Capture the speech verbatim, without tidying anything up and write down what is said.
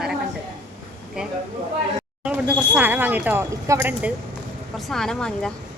ഉണ്ട്. ഓക്കെ, ഞങ്ങൾ ഇവിടുന്ന് കുറച്ച് സാധനം വാങ്ങിട്ടോ. ഇക്ക അവിടെ ഉണ്ട്. കുറച്ച് സാധനം വാങ്ങിയതാ.